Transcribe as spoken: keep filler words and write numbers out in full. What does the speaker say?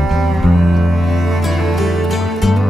(no speech)